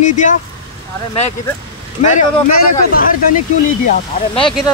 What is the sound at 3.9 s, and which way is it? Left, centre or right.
Speech, left.